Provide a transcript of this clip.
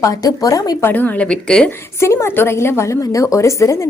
பார்த்து பொறாமைப்படும் அளவிற்கு சினிமா துறையில வலம் வந்த ஒரு சிறந்த.